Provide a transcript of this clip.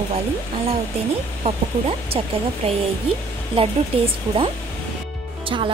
అలా అయితేనే పప్పు కూడా చక్కగా ఫ్రై అయ్యి లడ్డు టేస్ట్ కూడా చాలా.